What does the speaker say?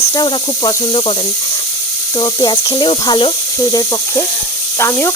ওরা খুব পছন্দ করেন। তো পেঁয়াজ খেলেও ভালো শরীরের পক্ষে। তো আমিও।